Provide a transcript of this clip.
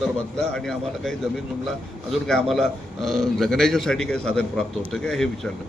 संदर्भातला आणि आम्हाला काही जमीन जुमला अजून काय आम्हाला जगण्याच्यासाठी काही साधन प्राप्त होतं का हे विचारलं.